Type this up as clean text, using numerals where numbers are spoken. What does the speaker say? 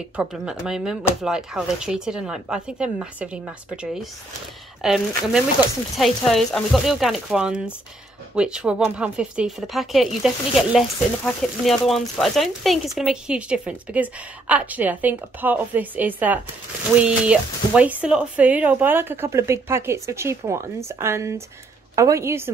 Problem at the moment with like how they're treated, and like I think they're massively mass produced. And then we got some potatoes, and we got the organic ones, which were £1.50 for the packet. You definitely get less in the packet than the other ones, but I don't think it's going to make a huge difference, because actually I think a part of this is that we waste a lot of food. I'll buy like a couple of big packets of cheaper ones and I won't use them.